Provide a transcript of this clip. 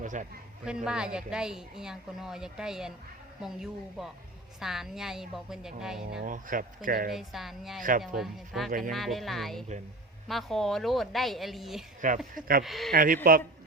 ว่าซั่น เพิ่นว่าอยากได้อีหยังก็นออยากได้อันหมองอยู่บ่ศาลใหญ่บ่เพิ่นอยากได้นะ อ๋อครับ เพิ่นอยากได้ศาลใหญ่ ครับผม แต่ว่าให้พากันมาหลาย ผมก็ยังบ่รู้เพิ่น ๆมาขอโลดได้อหลี ครับครับพี่ป๊อก